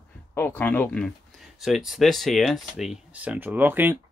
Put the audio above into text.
Oh, I can't open them. So it's this here, it's the central locking.